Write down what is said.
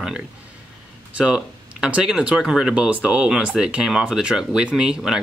So I'm taking the torque converter bolts, the old ones that came off of the truck with me when I